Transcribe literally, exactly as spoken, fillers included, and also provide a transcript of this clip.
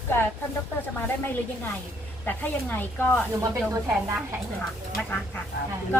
เอ่อท่านดรจะมาได้ไหมหรือยังไง แต่ถ้ายังไงก็ หนูมาเป็นตัวแทนได้ ค่ะนะคะค่ะ ค่ะ